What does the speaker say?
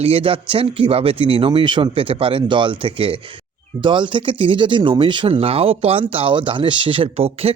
চালিয়ে যাচ্ছেন কিভাবে তিনি নমিনেশন পেতে পারেন দল থেকে। দল থেকে তিনি যদি নমিনেশন নাও পান, তাও ধানের শীষের পক্ষে।